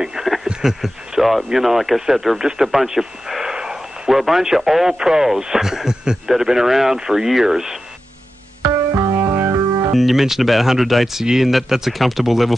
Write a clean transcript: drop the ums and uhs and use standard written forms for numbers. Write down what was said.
So, you know, like I said, they're just we're a bunch of old pros that have been around for years. You mentioned about 100 dates a year, and that's a comfortable level.